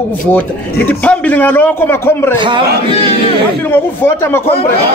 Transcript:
Ukuvota. Ngithi phambili ngalokho, ma-comrade, phambili ngokuvota, ma-comrade.